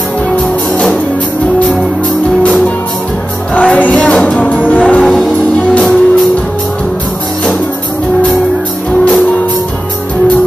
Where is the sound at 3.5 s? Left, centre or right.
Left.